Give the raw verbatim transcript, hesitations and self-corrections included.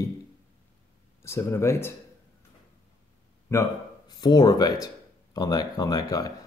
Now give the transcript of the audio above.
Seven of eight? No, four of eight on that, on that guy.